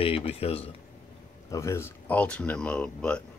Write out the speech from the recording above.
Because of his alternate mode, but